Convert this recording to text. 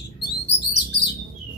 (no speech)